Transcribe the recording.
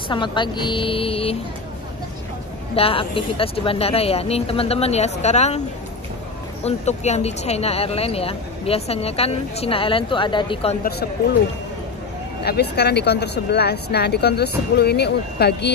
Selamat pagi. Udah aktivitas di bandara ya. Nih teman-teman ya, sekarang untuk yang di China Airlines ya. Biasanya kan China Airlines tuh ada di counter 10. Tapi sekarang di counter 11. Nah, di counter 10 ini bagi